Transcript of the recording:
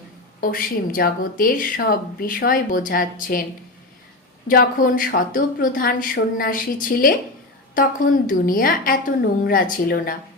অসীম জগতের সব বিষয় বোঝাচ্ছেন। যখন শতপ্রধান সন্ন্যাসী ছিলে তখন দুনিয়া এত নোংরা ছিল না।